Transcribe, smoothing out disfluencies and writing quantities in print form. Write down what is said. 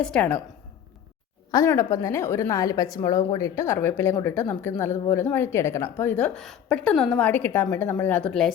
ടേസ്റ്റാണ്. അതിനോടൊപ്പം തന്നെ ഒരു 4 പച്ചമുളകും കൂടി ഇട്ട് കറിവേപ്പിലയും കൂടി ഇട്ട് നമുക്കിത് നല്ലതുപോലെ ഒന്ന് വഴറ്റിയെടുക്കണം. അപ്പോൾ ഇത് പെട്ടെന്നൊന്ന് വാടി കിട്ടാൻ വേണ്ടി നമ്മളതിനകത്തോട്ട് ലേശം